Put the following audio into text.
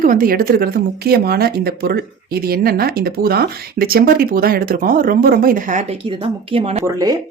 வந்து எடுத்துருக்கிறது முக்கியமான இந்த பொருள் இது என்னன்னா இந்த பூ தான். இந்த செம்பருத்தி பூ தான் எடுத்திருக்கோம். ரொம்ப ரொம்ப இந்த ஹேர் டைக்கு இதுதான் முக்கியமான பொருள்.